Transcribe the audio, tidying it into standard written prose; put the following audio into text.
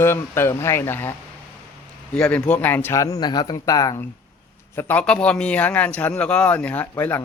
พิ่มเติมให้นะฮะ นี่ก็เป็นพวกงานชั้นนะครับต่างๆ สต็อกก็พอมีฮะงานชั้นแล้วก็เนี่ยฮะไว้หลัง